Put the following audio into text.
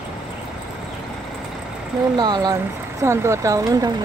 Hnub no los txog ntua rau lub nroog.